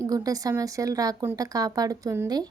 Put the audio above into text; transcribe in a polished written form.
గుండె సమస్యలు రాకుండా కాపాడుతుంది.